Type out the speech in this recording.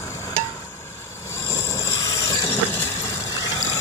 (no speech)